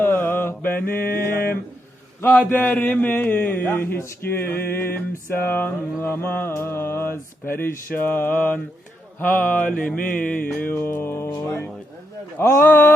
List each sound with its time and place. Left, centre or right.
0.0 s mantra: left
2.2 s a man's voice: left
9.2 s mantra: left
10.5 s a man's voice: left
12.4 s a man's voice: left